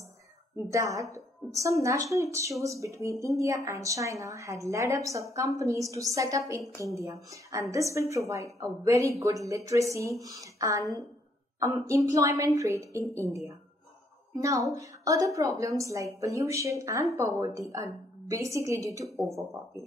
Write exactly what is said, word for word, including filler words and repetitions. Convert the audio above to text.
That some national issues between India and China had led up some companies to set up in India, and this will provide a very good literacy and um, employment rate in India. Now, other problems like pollution and poverty are basically due to overpopulation.